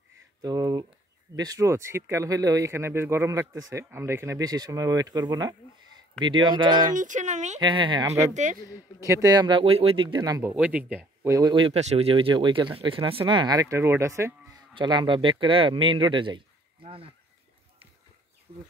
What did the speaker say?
তো বেশ রোদ, শীতকাল হইলেও এখানে বেশ গরম লাগতেছে। আমরা এখানে বেশি সময় ওয়েট করব না। ভিডিও আমরা হ্যাঁ হ্যাঁ হ্যাঁ আমরা খেতে আমরা ওই দিক দিয়ে নামবো, ওই দিক দিয়ে, ওই ওই ওই পাশে, ওই যে ওইখানে আছে না আরেকটা রোড আছে, চলো আমরা ব্যাক করে মেইন রোডে যাই। না না।